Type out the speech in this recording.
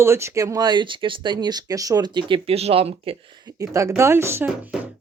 Футболочки, маючки, штанішки, шортики, піжамки і так далі.